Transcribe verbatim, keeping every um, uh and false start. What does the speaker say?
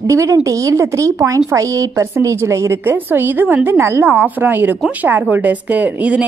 Dividend yield three point five eight பர்சன்டேஜில் இருக்குது. So இது வந்து நல்ல ஆஃபராக இருக்கும் ஷேர் ஹோல்டர்ஸ்க்கு. இது.